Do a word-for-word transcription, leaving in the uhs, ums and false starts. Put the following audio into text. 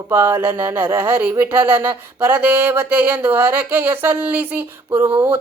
ಗೋಪಾಲನ ನರಹರಿ ವಿಠಲನ ಪರದೇವತೆಯೆಂದು ಹರಕೆಯ ಸಲ್ಲಿಸಿ ಪುರುಹೂತ.